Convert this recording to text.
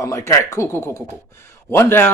I'm like, all right, cool, cool, cool, cool, cool. One down.